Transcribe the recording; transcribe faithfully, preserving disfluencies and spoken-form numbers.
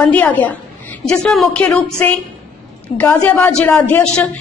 दिया गया, जिसमें मुख्य रूप से गाजियाबाद जिला अध्यक्ष।